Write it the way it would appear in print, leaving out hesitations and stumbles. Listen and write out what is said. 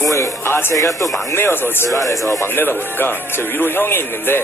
아, 제가 또 막내여서 집안에서 막내다 보니까 제 위로 형이 있는데.